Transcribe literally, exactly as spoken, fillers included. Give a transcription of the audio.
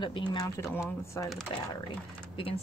Up being mounted along the side of the battery. You can